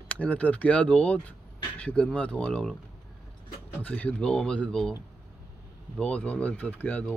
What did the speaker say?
אלא צדקי הדורות שקדמה התורה לעולם. הנושא של דברו, מה זה דברו? דברו זה אומר צדקי הדורות.